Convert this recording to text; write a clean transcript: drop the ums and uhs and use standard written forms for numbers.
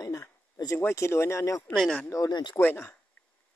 Na. Ndoꞌ chaꞌcweꞌ quilueena ñꞌoom ꞌneiⁿ na lꞌoo na ntycweꞌna.